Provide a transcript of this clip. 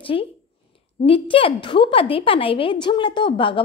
నిత్య ధూప దీప నైవేద్యములతో.